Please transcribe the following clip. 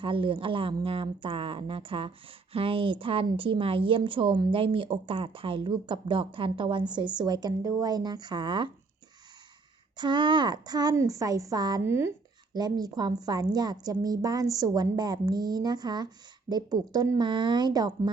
เหลืองอลามงามตานะคะ ให้ท่านที่มาเยี่ยมชมได้มีโอกาสถ่ายรูปกับดอกทานตะวันสวยๆกันด้วยนะคะ ถ้าท่านใฝ่ฝัน และมีความฝันอยากจะมีบ้านสวนแบบนี้นะคะ ได้ปลูกต้นไม้ดอกไม้